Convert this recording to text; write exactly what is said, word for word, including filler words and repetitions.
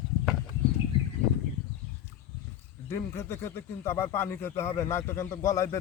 ডিম খেতে খেতে কিন্তু আবার পানি খেতে হবে, না তো কিন্তু গলায়।